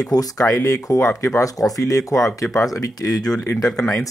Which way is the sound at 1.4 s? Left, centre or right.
Left.